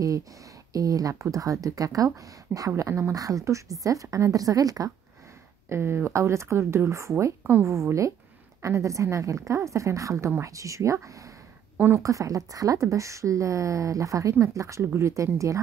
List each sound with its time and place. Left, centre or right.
0.7 s a woman's voice: right
2.8 s speech: right
3.2 s a woman's voice: right
5.7 s speech: right
11.7 s speech: right
12.0 s a woman's voice: right